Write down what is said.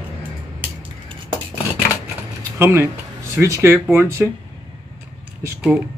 हमने स्विच के एक पॉइंट से इसको